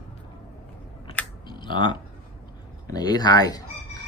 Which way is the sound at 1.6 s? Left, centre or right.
Centre.